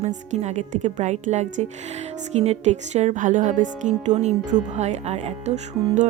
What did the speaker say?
Skin আগের থেকে bright লাগছে, স্কিনের টেক্সচার ভালো হবে, skin tone improve হয়, আর এত সুন্দর।